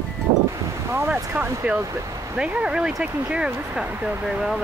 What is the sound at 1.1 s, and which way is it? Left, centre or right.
Speech, right.